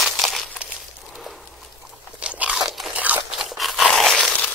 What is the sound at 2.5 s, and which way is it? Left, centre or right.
Crunch, centre.